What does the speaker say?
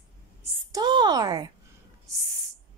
Star. S.